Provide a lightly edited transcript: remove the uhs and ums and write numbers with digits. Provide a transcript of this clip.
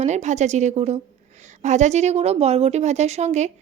ভাজা জিরে গুঁড়ো। ভাজা জিরে গুঁড়ো বরবটি ভাজার সঙ্গে।